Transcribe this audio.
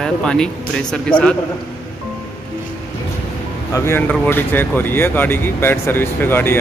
है पानी प्रेशर के साथ। अभी under body check हो रही है गाड़ी की, पैड सर्विस पे गाड़ी।